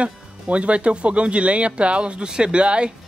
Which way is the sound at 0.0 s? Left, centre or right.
Right.